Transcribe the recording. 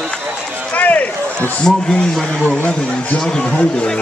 A small gain by number 11, Jarvin Holder.